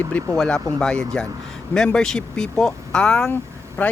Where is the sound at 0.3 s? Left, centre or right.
Centre.